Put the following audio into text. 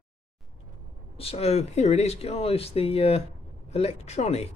So here it is, guys, the electronic